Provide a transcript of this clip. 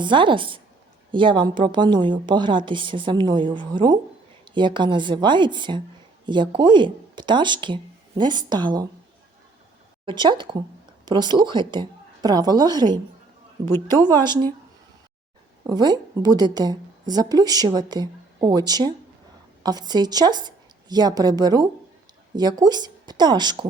Зараз я вам пропоную погратися за мною в гру, яка називається «Якої пташки не стало». Спочатку прослухайте правила гри. Будьте уважні. Ви будете заплющувати очі, а в цей час я приберу якусь пташку.